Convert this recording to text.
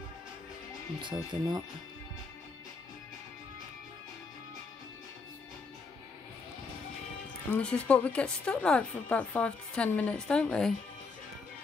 I'm told they're not. And this is what we get stuck like for about 5 to 10 minutes, don't we?